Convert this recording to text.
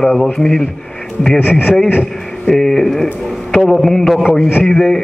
Para 2016, todo mundo coincide.